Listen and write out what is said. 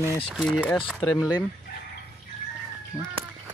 Ini SQYS Trim Lim.